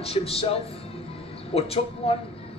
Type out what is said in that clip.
Himself or took one.